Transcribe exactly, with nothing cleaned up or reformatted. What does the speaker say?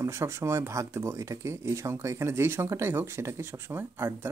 আমরা সবসময় ভাগ দেবো এটাকে, এই সংখ্যা এখানে যেই সংখ্যাটাই হোক সেটাকে সবসময় আট দ্বারা।